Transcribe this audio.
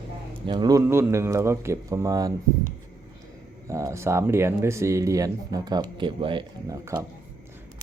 อย่างรุ่นรุ่นหนึ่งเราก็เก็บประมาณ3เหรียญหรือ4เหรียญนะครับ เก็บไว้นะครับ